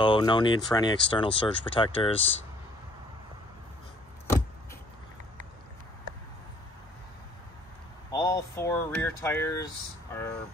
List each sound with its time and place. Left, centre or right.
0.0 s speech: centre
8.1 s vehicle: centre